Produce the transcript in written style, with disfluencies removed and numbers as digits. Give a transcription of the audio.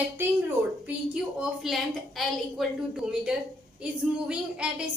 Connecting rod PQ of length L equal to 2 meter is moving at a